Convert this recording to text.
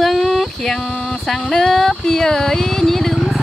ꞌMướng khiêng săng ꞌnớ ꞌpi ơi, ꞌnhí ꞌlứm